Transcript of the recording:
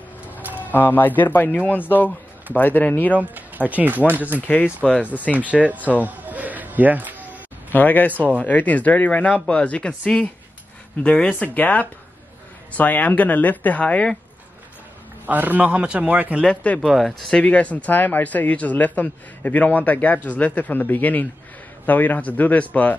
I did buy new ones though, but I didn't need them. I changed one just in case, but it's the same shit, so yeah. Alright guys, so everything's dirty right now, but as you can see, there is a gap. So I am gonna lift it higher. I don't know how much more I can lift it, but to save you guys some time, I say you just lift them. If you don't want that gap, just lift it from the beginning. That way you don't have to do this, but.